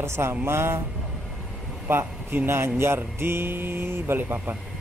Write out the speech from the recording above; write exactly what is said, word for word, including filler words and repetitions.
Sama Pak Ginanjar di Balikpapan.